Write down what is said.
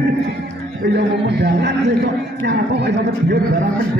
Ya wong mendalan sih kok nyapa kok iso Madiun barang.